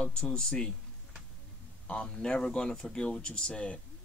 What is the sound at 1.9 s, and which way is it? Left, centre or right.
Speech, left.